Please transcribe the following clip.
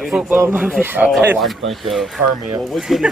Football movie. That's all I can think of. Hermia.